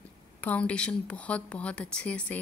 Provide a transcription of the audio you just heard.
Foundation बहुत बहुत अच्छे से।